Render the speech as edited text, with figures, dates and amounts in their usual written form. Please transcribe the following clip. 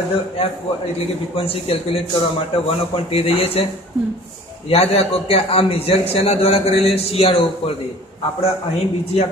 F એટલે કે frequency calculate કરવા માટે 1 અપોન ટી રહીએ છે. યાદ રાખો કે આ મેજર શેના દ્વારા કરેલી? સીઆરઓ ઉપરથી. આપણે અહીં બીજી.